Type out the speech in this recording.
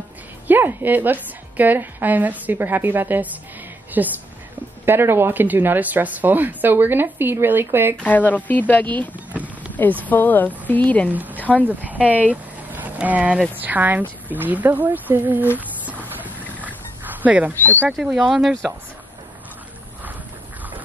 Yeah, it looks good. I'm super happy about this. It's just better to walk into, not as stressful. So we're gonna feed really quick. Our little feed buggy is full of feed and tons of hay, and it's time to feed the horses. Look at them, they're practically all in their stalls.